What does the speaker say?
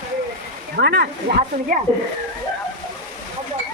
ना ये हाथ सुन गया।